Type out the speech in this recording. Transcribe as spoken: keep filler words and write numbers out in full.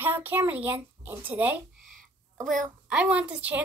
Cameron again, and today, well, I want this channel.